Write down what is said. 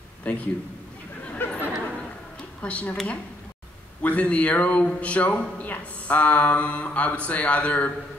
Thank you. Okay, question over here. Within the Arrow show? Yes. I would say either